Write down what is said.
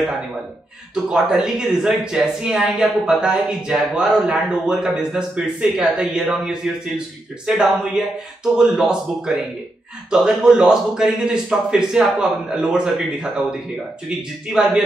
आने वाले। तो क्वार्टरली के रिजल्ट जैसे ही आएंगे, आपको पता है कि जैगुआर और लैंड रोवर का बिजनेस फिर से क्या है, year on year sales फिर से डाउन हुई है, तो वो लॉस बुक करेंगे। तो अगर वो लॉस बुक करेंगे तो स्टॉक फिर से आपको लोअर सर्किट दिखाता हुआ दिखेगा, क्योंकि जितनी बार भी।